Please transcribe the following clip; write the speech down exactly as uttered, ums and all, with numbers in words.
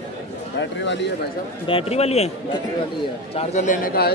Battery वाली है भाई साहब, बैटरी वाली है, बैटरी वाली है, चार्जर लेने का है।